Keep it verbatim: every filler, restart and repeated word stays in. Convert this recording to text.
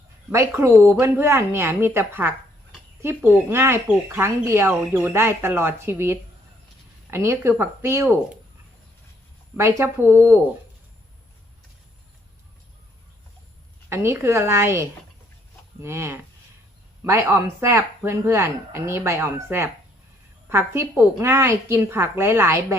ใบครูเพื่อนๆเนี่ยมีแต่ผัก ที่ปลูกง่ายปลูกครั้งเดียวอยู่ได้ตลอดชีวิต อันนี้คือผักติ้ว ใบชะพู อันนี้คืออะไร เนี่ย ใบอ่อมแซบเพื่อนๆ อันนี้ใบอ่อมแซบ ผักที่ปลูกง่ายกินผักหลายๆแบบ